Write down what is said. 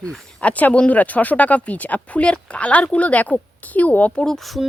আচ্ছা বন্ধুরা, 600 টাকা পিস। আর ফুলের কালারগুলো দেখো কি অপরূপ সুন্দর।